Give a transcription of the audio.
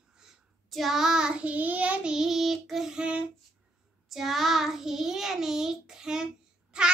चाहे अनेक हैं, चाहे अनेक हैं।